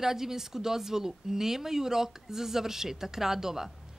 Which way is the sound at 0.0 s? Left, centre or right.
Centre.